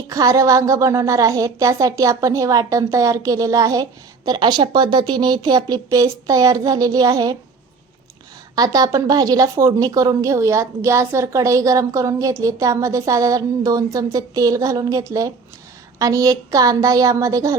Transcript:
खारं वांगं बनवणार आहे, त्यासाठी आपण हे वाटण तयार केलेलं आहे. तर अशा पद्धतीने इथे आपली पेस्ट तयार झालेली आहे. आता आपण भाजीला फोडणी करून घेऊयात. गॅसवर कढई गरम करून घेतली, त्यामध्ये साधारण 2 चमचे तेल घालून घेतले आणि एक कांदा यामध्ये घालून.